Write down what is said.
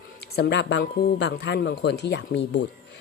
สำหรับบางคู่บางท่านบางคนที่อยากมีบุตร